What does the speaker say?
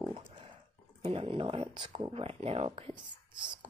And I'm not at school right now because school.